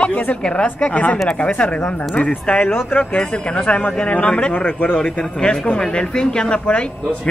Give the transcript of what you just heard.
Que es el que rasca, que es el de la cabeza redonda, ¿no? Sí. Está el otro, que es el que no sabemos bien el nombre. No recuerdo ahorita en este momento. Que es como el delfín que anda por ahí.